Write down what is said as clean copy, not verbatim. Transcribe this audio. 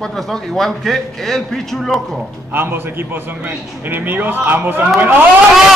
Cuatro stock, igual que el Pichu Loco. Ambos equipos son enemigos, ambos son buenos. ¡Oh!